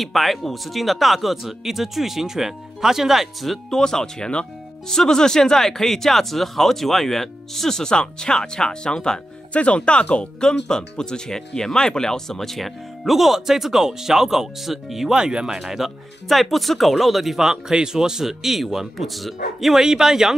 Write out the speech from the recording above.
150斤的大个子，一只巨型犬，它现在值多少钱呢？是不是现在可以价值好几万元？事实上，恰恰相反，这种大狗根本不值钱，也卖不了什么钱。如果这只狗小狗是1万元买来的，在不吃狗肉的地方可以说是一文不值，因为一般养。